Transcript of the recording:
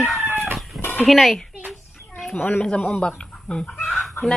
Hinay. Mao naman sa muumbak. Hinay.